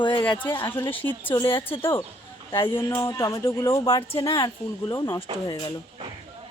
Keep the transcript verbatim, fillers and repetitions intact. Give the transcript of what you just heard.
হয়ে গেছে। আসলে শীত চলে যাচ্ছে তো, তাই জন্য টমেটোগুলোও বাড়ছে না আর ফুলগুলোও নষ্ট হয়ে গেল।